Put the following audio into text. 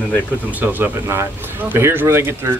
And they put themselves up at night. Okay. But here's where they get their